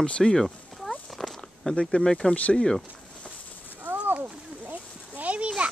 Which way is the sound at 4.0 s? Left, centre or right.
Right.